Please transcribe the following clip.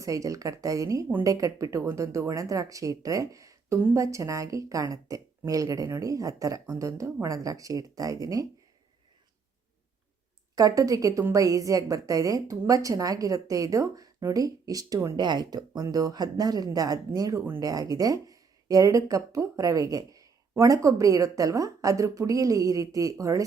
ಸೈಜಲ್ಲಿ ಕಟ್ತಾಯಿದ್ದೀನಿ. ಉಂಡೆ ಕಟ್ಬಿಟ್ಟು ಒಂದೊಂದು ಒಣದ್ರಾಕ್ಷಿ ಇಟ್ಟರೆ ತುಂಬ ಚೆನ್ನಾಗಿ ಕಾಣುತ್ತೆ. ಮೇಲ್ಗಡೆ ನೋಡಿ, ಆ ಥರ ಒಂದೊಂದು ಒಣದ್ರಾಕ್ಷಿ ಇಡ್ತಾಯಿದ್ದೀನಿ. ಕಟ್ಟೋದಕ್ಕೆ ತುಂಬ ಈಸಿಯಾಗಿ ಬರ್ತಾಯಿದೆ, ತುಂಬ ಚೆನ್ನಾಗಿರುತ್ತೆ ಇದು. ನೋಡಿ, ಇಷ್ಟು ಉಂಡೆ ಆಯಿತು. ಒಂದು 16ರಿಂದ 17 ಉಂಡೆ ಆಗಿದೆ. 2 ಕಪ್ಪು ರವೆಗೆ ಒಣಕೊಬ್ಬರಿ ಇರುತ್ತಲ್ವ, ಅದ್ರ ಪುಡಿಯಲ್ಲಿ ಈ ರೀತಿ ಹೊರಳಿ.